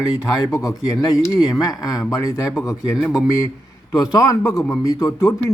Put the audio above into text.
ลีไทยเปิ้นก็เขียนได้อย่างอี้ หันก่อ บาลีไทยเปิ้นก็เขียนแล้วบ่มีตั๋วซ้อน เปิ้นก็บ่มีตั๋วจุด พี่